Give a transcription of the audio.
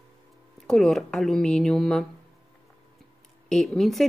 color aluminium e mi inserisco.